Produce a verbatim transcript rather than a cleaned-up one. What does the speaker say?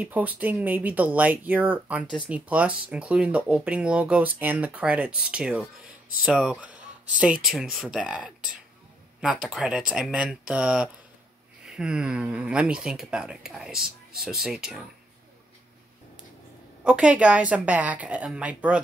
Posting maybe the Lightyear on Disney Plus, including the opening logos and the credits too. So stay tuned for that. Not the credits, I meant the... Hmm, let me think about it, guys. So stay tuned. Okay, guys, I'm back. And my brother.